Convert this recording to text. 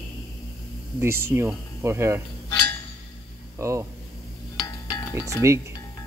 This new for her. Oh, it's big.